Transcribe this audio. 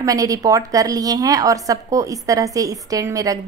मैंने रिपोर्ट कर लिए हैं और सबको इस तरह से स्टैंड में रख।